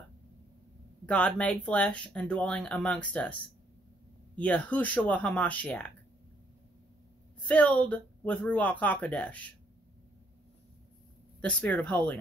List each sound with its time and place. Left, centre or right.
1.0 s speech: centre
4.4 s speech: centre
7.4 s speech: centre
11.4 s speech: centre